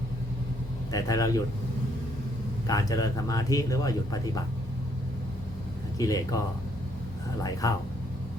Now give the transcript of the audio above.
แต่ถ้าเราหยุด การเจริญสมาธิหรือว่าหยุดปฏิบัติ กิเลสก็ ไหลเข้า